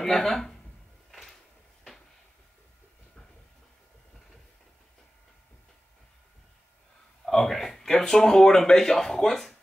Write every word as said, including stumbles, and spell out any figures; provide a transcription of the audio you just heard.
Uitleggen? Oké, ik heb sommige woorden een beetje afgekort.